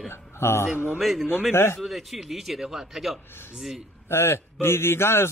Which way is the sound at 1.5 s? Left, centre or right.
Left.